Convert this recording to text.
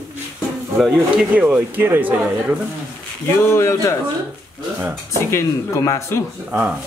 ल यो के के हो, के रहेछ यहाँ हेर्नु त? यो एउटा चिकनको मासु।